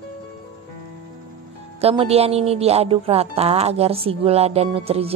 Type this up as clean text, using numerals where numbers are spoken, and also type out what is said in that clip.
Kemudian ini diaduk rata agar si gula dan Nutrijel